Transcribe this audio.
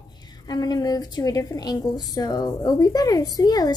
I'm gonna move to a different angle so it'll be better. So yeah, let's.